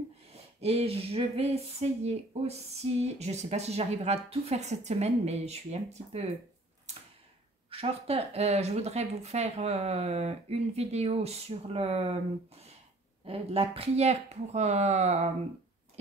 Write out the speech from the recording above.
Et je vais essayer aussi, je ne sais pas si j'arriverai à tout faire cette semaine, mais je suis un petit peu short. Je voudrais vous faire une vidéo sur la prière pour